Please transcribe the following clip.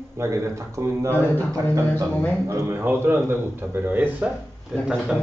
La que te estás comiendo ahora te La que te estás está comiendo en ese encantando. A lo momento. mejor otra no te gusta, pero esa te está La que encantando.